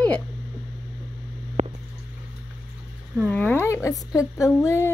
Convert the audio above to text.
It. All right, let's put the lid